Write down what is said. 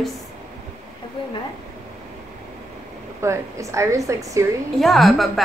Have we met? But is Iris like Siri? Yeah, but